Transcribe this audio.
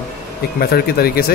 एक मेथड के तरीके से।